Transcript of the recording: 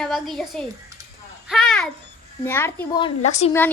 વાગી જશે હા ને આરતી બોન લક્ષ્મી.